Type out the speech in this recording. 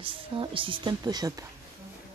Système push-up.